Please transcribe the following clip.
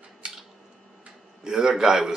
The other guy was